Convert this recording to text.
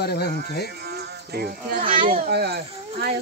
गरे भए हुन्थ्यो है। आयो आयो। आयो।